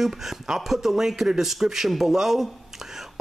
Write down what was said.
I'll put the link in the description below.